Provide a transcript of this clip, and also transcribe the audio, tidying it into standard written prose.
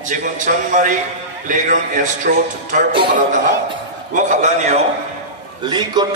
Jekon Chandmari Playground Astro Turf-o kal·ataha. Ua kal·anio league-o